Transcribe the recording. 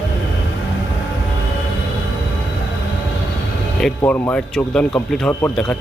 এরপর মায়ের চোখদান কমপ্লিট হওয়ার পর দেখা।